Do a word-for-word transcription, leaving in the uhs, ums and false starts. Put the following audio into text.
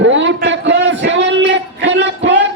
పూటకో శవం లెక్కన.